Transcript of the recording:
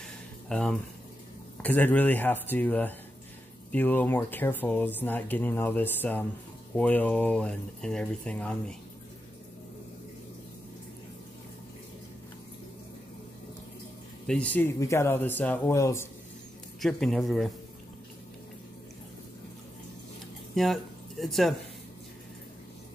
Because I'd really have to be a little more careful as not getting all this oil and everything on me. But you see, we got all this oils dripping everywhere. You know, it's a